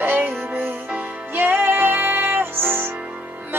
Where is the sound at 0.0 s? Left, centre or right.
Right.